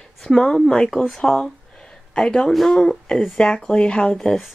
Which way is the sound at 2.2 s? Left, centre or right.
Centre.